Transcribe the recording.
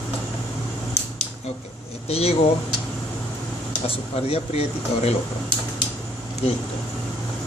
Ok, este llegó a su par de apriete y ahora el otro. Listo.